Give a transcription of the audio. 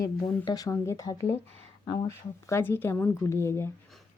বোনটা সঙ্গে থাকলে আমার সব কাজই কেমন গুলিয়ে যায়।